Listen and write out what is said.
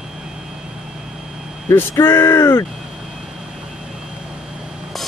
You're screwed!